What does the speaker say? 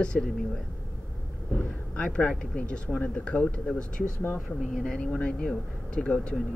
Solicited me with. I practically just wanted the coat that was too small for me and anyone I knew to go to and.